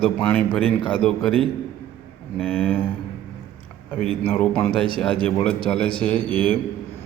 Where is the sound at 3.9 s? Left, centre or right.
Centre.